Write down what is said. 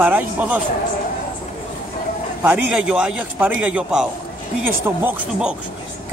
Παράγει ποδόσφαιρο. Παρήγαγε ο Άγιαξ, παρήγαγε ο ΠΑΟΚ. Πήγε στο box to box.